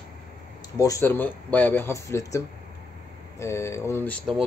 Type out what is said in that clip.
Borçlarımı bayağı bir hafiflettim. Onun dışında